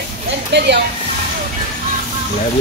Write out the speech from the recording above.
แม่เดียว แล้ว